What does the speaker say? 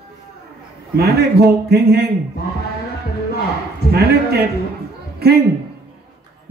หมายเลข6เฮงเฮง ต่อไปนะครับเป็นรอบ หมายเลข7เข่ง